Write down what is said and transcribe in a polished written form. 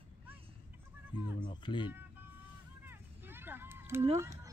Die is aber noch klein. Hello?